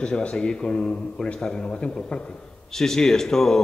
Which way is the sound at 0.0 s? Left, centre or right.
Left.